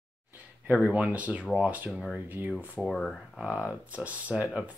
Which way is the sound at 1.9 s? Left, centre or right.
Centre.